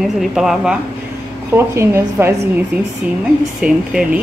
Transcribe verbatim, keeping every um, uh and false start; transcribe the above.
Ali pra lavar. Coloquei meus vasinhos em cima de sempre ali.